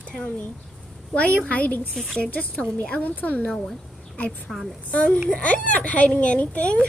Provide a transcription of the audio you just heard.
Tell me. Why are you hiding, sister? Just tell me. I won't tell no one. I promise. I'm not hiding anything.